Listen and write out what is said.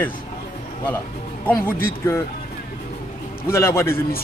Voilà. Comme vous dites que vous allez avoir des émissions.